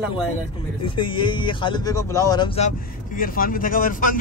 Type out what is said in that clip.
लगवाएगा इसको मेरे साथ। ये खालिद भाई को बुलाओ अरम साहब, क्योंकि इरफान भी थका हुआ, इरफान।